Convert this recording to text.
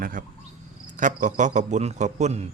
นะครับ ครับก็ขอขอบบุญขอบคุณ